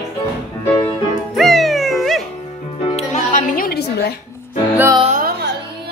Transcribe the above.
Emang kambingnya udah disembelih? Loh, nggak.